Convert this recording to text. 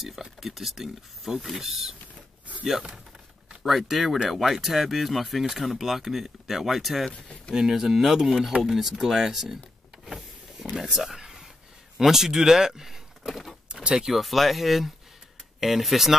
See if I can get this thing to focus. Yep. Right there where that white tab is, my finger's kind of blocking it, that white tab. And then there's another one holding this glass in on that side. Once you do that, take you a flathead, and if it's not